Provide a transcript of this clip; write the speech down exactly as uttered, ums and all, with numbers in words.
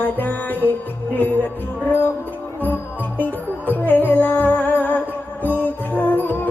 ได้เดือดร้อน ไปทุกเวลา อีกทั้ง